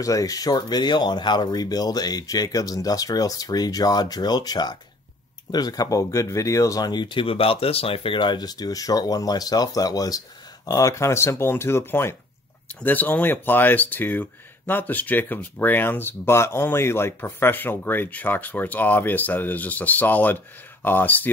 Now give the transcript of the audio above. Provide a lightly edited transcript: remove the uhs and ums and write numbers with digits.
Here's a short video on how to rebuild a Jacobs Industrial 3-jaw drill chuck. There's a couple of good videos on YouTube about this, and I figured I'd just do a short one myself that was kind of simple and to the point. This only applies to not just Jacobs brands, but only like professional grade chucks where it's obvious that it is just a solid steel.